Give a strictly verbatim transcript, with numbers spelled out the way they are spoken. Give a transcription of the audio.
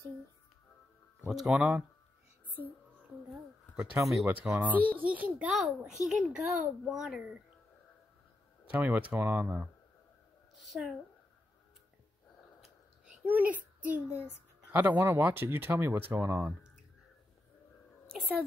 See? What's going on? See, he can go. But tell me what's going on. See, he can go. He can go water. Tell me what's going on, though. So, you want to do this? I don't want to watch it. You tell me what's going on. So.